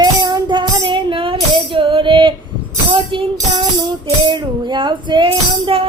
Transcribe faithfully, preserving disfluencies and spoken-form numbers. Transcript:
અંધારે ન રેજો રે. ઓ ચિંતાનું તેડું આવશે અંધારે.